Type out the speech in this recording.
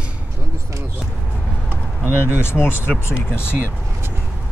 I'm going to do a small strip so you can see it.